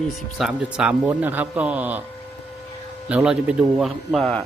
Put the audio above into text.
23.3 โวลต์นะครับ ก็ แล้วเราจะไปดูครับว่า